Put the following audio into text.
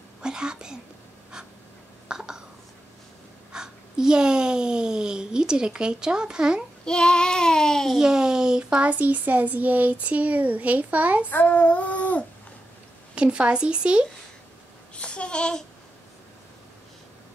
What happened? Uh-oh. Yay! You did a great job, hun. Yay! Yay! Fozzie says yay too. Hey, Foz? Oh. Can Fozzie see?